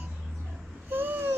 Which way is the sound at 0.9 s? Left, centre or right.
Right.